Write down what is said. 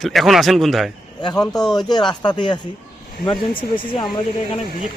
এখন আছেন কোথায়? এখন তো ওই যে রাস্তাতেই আছি। ইমার্জেন্সি বেসিসে আমরা যেটা এখানে ভিজিট।